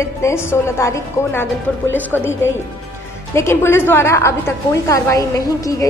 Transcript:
ने 16 तारीख को नादनपुर पुलिस को दी गई, लेकिन पुलिस द्वारा अभी तक कोई कार्रवाई नहीं की गई।